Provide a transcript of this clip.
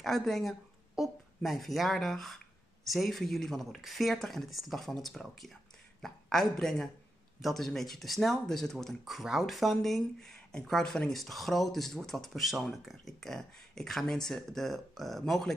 Uitbrengen op mijn verjaardag, 7 juli, want dan word ik 40 en het is de dag van het sprookje. Nou, uitbrengen, dat is een beetje te snel, dus het wordt een crowdfunding. En crowdfunding is te groot, dus het wordt wat persoonlijker. Ik ga mensen de mogelijkheid